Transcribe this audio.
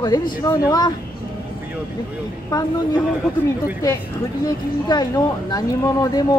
が出てしまうのは、一般の日本国民にとって不利益以外の何者でも。